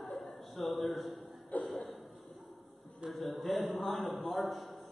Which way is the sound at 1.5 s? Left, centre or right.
Left.